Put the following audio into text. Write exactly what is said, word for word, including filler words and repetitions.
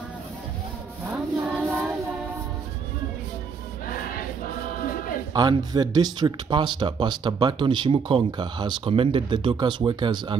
And the district pastor, Pastor Barton Shimukonka, has commended the Dorcas workers and